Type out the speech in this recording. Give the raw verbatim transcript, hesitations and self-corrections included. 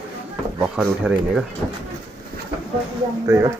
भर्खर उठेर हिँडेको, त्यही हो।